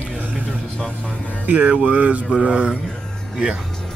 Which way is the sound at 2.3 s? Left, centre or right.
Right.